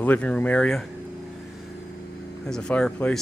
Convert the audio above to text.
The living room area has a fireplace.